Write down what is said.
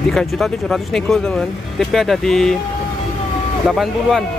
3.700.000 nego teman-teman. TP ada di 80-an.